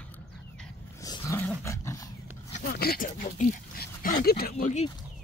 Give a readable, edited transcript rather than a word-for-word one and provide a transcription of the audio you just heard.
Oh, get that monkey. Oh, get that monkey.